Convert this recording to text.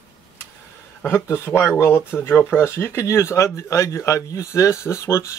I hooked this wire wheel up to the drill press. You could use, I've used this. This works